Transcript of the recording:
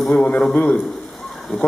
Особливо не робили.